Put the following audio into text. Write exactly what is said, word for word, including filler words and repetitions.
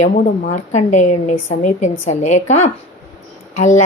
యముడు మార్కండేయుణ్ణి సమీపించలేక అల్ల.